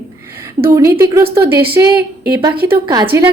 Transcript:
দুর্নীতিগ্রস্ত দেশে এ পাখি তো কাজে।